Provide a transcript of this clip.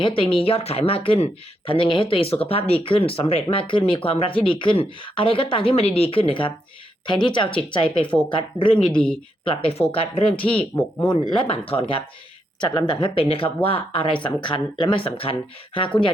ให้ตัวเองมียอดขายมากขึ้นทำยังไงให้ตัวเองสุขภาพดีขึ้นสำเร็จมากขึ้น มีความรักที่ดีขึ้น อะไรก็ตามที่มันดีๆขึ้นนะครับ แทนที่จะเอาจิตใจไปโฟกัสเรื่องดีๆ กลับไปโฟกัสเรื่องที่หมกมุ่นและบั่นทอนครับ จัดลำดับให้เป็นนะครับว่าอะไรสำคัญและไม่สำคัญ หากคุณอยาก